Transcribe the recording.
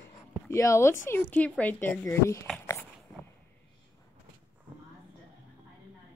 Yeah, let's see your teeth right there, Gertie.